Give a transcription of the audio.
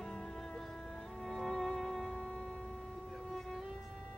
(no speech)